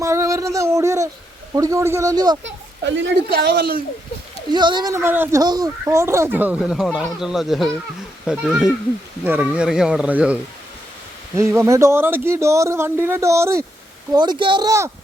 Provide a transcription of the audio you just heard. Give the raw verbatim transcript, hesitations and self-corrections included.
മഴ വരുന്നത്, ഓടി വരെ, ഓടിക്കോ ഓടിക്കോ. ലല്ലി വാ, ലല്ലിനെ എടുക്കാതെ നല്ലത്. അയ്യോ, അതേ പിന്നെ മഴ. ജോഗ് ഓടറാ, ജോഗ് ഓടാൻ പറ്റുള്ള ജോഗ് മറ്റേ ഇറങ്ങി ഇറങ്ങി ഓടണ ജോഗ്. ദൈവമേ, ഡോറടക്കി, ഡോറ്, വണ്ടിയുടെ ഡോറ്, ഓടിക്കേറാ.